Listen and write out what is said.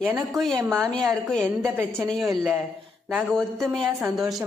எனக்கும் என் மாமியாருக்கும் எந்த பிரச்சனையும் இல்லை, நாங்க ஒத்துமையா சந்தோஷமா.